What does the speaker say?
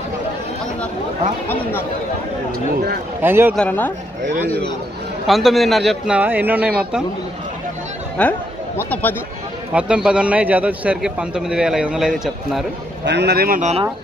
ఏం చెబుతున్నారన్నా? 19.5 చెప్తున్నావా? ఎన్ని ఉన్నాయి మొత్తం? మొత్తం 10. మొత్తం 10 ఉన్నాయి. జత వచ్చేసరికి 19,500 అయితే చెప్తున్నారు. ఏమంటానా?